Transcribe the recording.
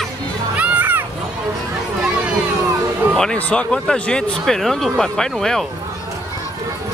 Olhem só quanta gente esperando o Papai Noel.